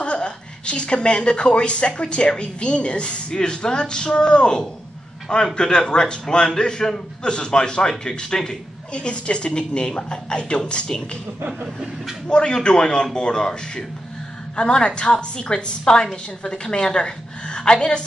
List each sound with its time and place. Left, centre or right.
0.0 s a woman's voice: left
3.3 s a man's voice: left
8.5 s a woman's voice: left
12.3 s a man's voice: left